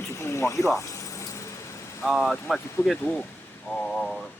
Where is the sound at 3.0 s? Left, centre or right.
Left.